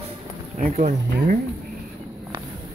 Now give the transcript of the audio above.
Can I go in here?